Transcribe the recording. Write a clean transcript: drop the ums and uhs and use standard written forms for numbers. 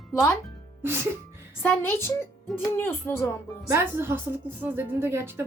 Lan sen ne için dinliyorsun o zaman bunu? Ben size hastalıklısınız dediğimde gerçekten.